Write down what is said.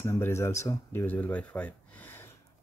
Number is also divisible by 5.